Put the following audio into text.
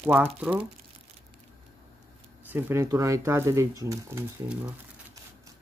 4, sempre in tonalità delle Ginko mi sembra.